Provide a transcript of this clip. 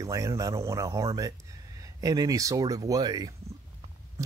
Land, and I don't want to harm it in any sort of way.